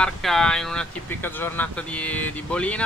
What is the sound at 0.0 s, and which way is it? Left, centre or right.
Speech, centre.